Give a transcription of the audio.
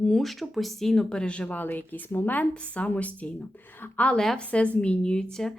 Тому що постійно переживали якийсь момент самостійно. Але все змінюється.